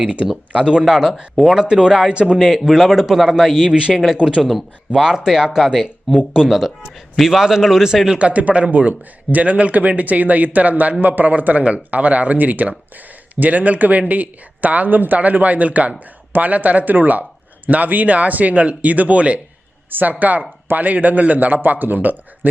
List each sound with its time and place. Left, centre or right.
0.6 s speech: right
0.9 s a man's voice: centre
2.4 s a man's voice: centre
3.7 s speech: right
5.1 s a man's voice: centre
8.2 s speech: right
19.9 s a man's voice: right